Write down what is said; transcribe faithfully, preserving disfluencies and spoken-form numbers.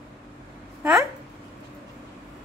হ্যাঁ।